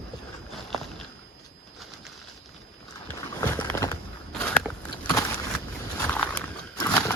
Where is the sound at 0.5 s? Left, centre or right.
Centre.